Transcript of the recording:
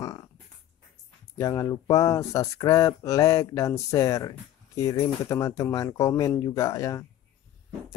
Jangan lupa subscribe, like, dan share. Kirim ke teman-teman, komen juga ya.